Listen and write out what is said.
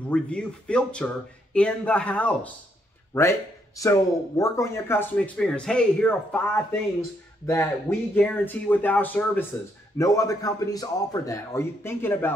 Review filter in the house, right? So work on your customer experience. Hey, here are 5 things that we guarantee with our services. No other companies offer that. Are you thinking about